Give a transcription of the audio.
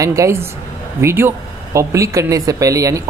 And guys, video public करने से पहले यानी